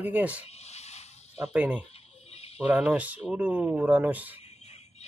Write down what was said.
Guys. Apa ini? Uranus. Uduh, Uranus.